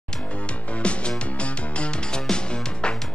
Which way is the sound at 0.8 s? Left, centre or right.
Left.